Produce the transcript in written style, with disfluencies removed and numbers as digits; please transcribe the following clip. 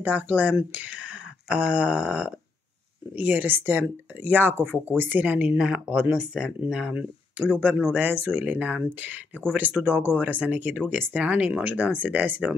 Dakle, jer ste jako fokusirani na odnose, na ljubavnu vezu ili na neku vrstu dogovora sa neke druge strane i može da vam se desi da vam